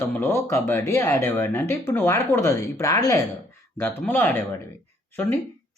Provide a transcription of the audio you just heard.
గతంలో కబడ్డీ ఆడేవాడిని అంటే ఇప్పుడు నువ్వు ఆడకూడదు, అది ఇప్పుడు ఆడలేదు, గతంలో ఆడేవాడివి. చూడండి.